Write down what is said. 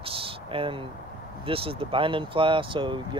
And this is the binding fly, so you